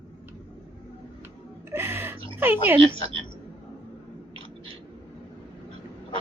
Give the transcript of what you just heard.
ใครเขียน ส